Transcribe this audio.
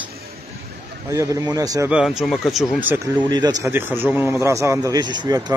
هيا بالمناسبة أنتم كتشوفوا مساكن الوليدات غادي يخرجوا من المدرسة، غندير غير شي شوية.